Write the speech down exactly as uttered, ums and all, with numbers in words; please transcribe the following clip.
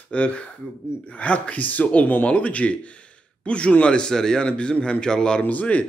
e, haqq hissi olmamalıdır ki, bu jurnalistləri, yəni bizim həmkarlarımızı.